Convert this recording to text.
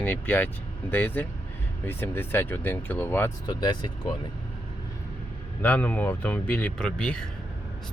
1,5 дизель, 81 кВт, 110 коней. В даному автомобілі пробіг.